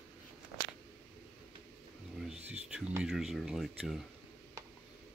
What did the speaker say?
Otherwise, these 2 meters are like